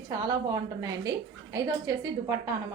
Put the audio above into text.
చాలా బాగుంటున్నాయండి. ఇది వచ్చేసి దుపట్టా అనమాట.